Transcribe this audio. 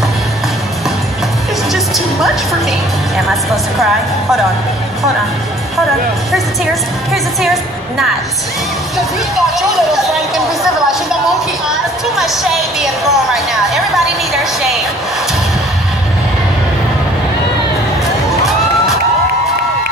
It's just too much for me. Am I supposed to cry? Hold on, hold on, hold on. Here's the tears, here's the tears. Not. Because you thought your little friend can be civilized. She's a monkey. There's too much shade being thrown right now. Everybody needs their shade.